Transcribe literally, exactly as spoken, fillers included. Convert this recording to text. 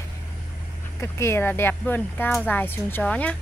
Cực kỳ là đẹp luôn, cao dài xuống chó nhá.